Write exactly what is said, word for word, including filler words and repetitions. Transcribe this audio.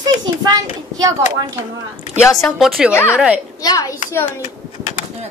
Face in front, here got one camera. Yeah, self-portrait, yeah. Right? Yeah, it's here only.